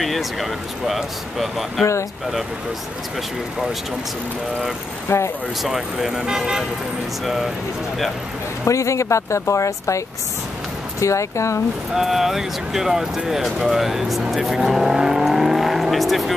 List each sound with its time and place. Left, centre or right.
0.0 s speech: centre
5.0 s speech: left
5.6 s speech: centre
8.6 s speech: left
11.9 s speech: centre